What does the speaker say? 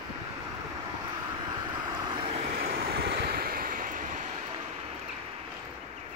(no speech)